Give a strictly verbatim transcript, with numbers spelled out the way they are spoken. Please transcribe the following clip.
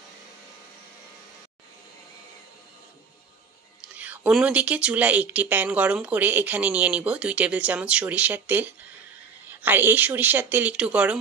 অন্যদিকে চুলায় একটি প্যান গরম করে এখানে নিয়ে নিব দুই টেবিল চামচ সরিষার তেল। আর এই সরিষার তেল একটু গরম।